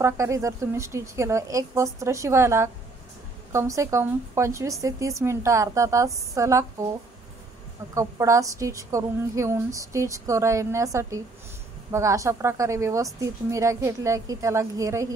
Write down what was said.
प्रकारे जर तुम्ही स्टिच केलं, एक वस्त्र शिवायला कमसे कम 25 ते 30 मिनटं, अर्धा तास लागतो कपडा स्टिच करून घेऊन स्टिच करण्यासाठी. बघा, अशा प्रकारे व्यवस्थित मिऱ्या घेतल्या की त्याला घेरही.